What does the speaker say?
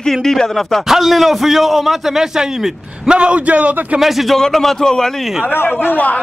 Kiin dhiibi ad nafta. Hal ninoo fiyow oo maanta meeshaan yimid maba u jeedo, dadka meesha joogo dhammaanta waa waalan yihiin.